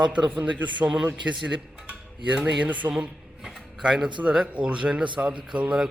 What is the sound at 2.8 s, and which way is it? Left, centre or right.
Speech, right.